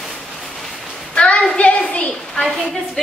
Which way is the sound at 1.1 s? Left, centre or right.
Left.